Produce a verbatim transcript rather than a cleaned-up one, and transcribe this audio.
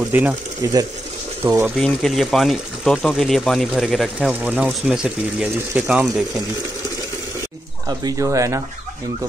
दी ना इधर, तो अभी इनके लिए पानी, तोतों के लिए पानी भर के रखे हैं, वो ना उसमें से पी लिया। इसके काम देखें जी। अभी जो है ना इनको।